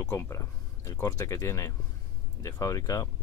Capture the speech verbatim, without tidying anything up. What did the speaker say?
Compra. El corte que tiene de fábrica.